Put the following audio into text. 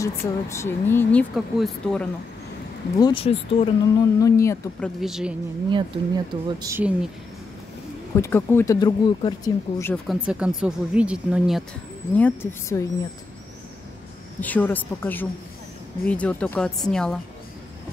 Вообще ни в какую сторону. В лучшую сторону, но нету продвижения, нету вообще ни. Хоть какую-то другую картинку уже в конце концов увидеть, но нет. Нет и все, и нет. Еще раз покажу. Видео только отсняла.